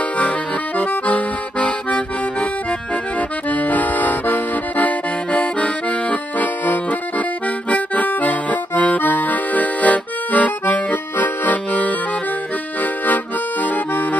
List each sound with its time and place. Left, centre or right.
0.7 s accordion: left
3.2 s accordion: left
13.0 s accordion: left